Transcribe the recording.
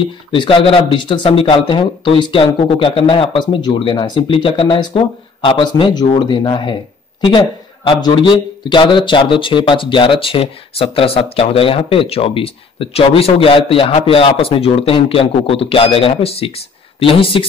तो इसका अगर आप डिजिटल सम निकालते हैं तो इसके अंकों को क्या करना है, आपस में जोड़ देना है। सिंपली क्या करना है, इसको आपस में जोड़ देना है। ठीक है, आप जोड़िए तो क्या हो जाएगा, 4 2 6 5 11 6 17 7 क्या हो जाएगा यहाँ पे 24। तो 24 हो गया है, तो यहाँ पे आपस में जोड़ते हैं इनके अंकों को तो क्या आ जाएगा यहाँ पे 6। तो यही 6।